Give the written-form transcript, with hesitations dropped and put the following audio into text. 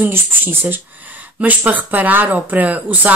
Unhas postiças, mas para reparar ou para usar.